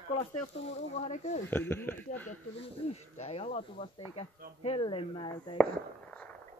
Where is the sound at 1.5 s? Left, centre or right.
Centre.